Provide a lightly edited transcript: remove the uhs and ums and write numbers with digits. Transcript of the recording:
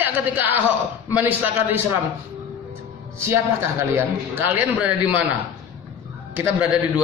Ketika Ahok menistakan Islam. Siapakah kalian? Kalian berada di mana? Kita berada di